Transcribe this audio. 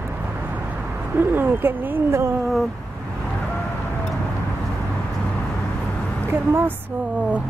Qué lindo. Qué hermoso.